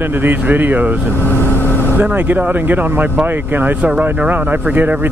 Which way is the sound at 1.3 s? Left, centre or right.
Left.